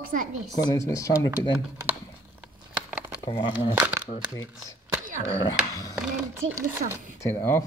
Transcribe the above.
Looks like this. Go on then, let's try and rip it then. Come on, rip it. Yeah. And then take this off. Take that off.